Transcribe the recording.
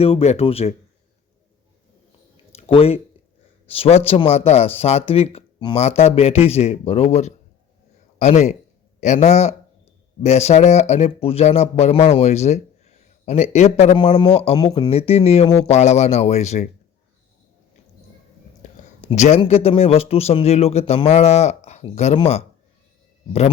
બેઠું છે, કોઈ સ્વચ્છ માતા, સાત્વિક માતા બેઠી છે, બરોબર? અને એના બેસાડ્યા અને પૂજાના પ્રમાણ હોય છે અને એ પ્રમાણમાં અમુક નીતિ નિયમો પાળવાના હોય છે. જેમ કે તમે વસ્તુ સમજી લો કે તમારા ઘરમાં.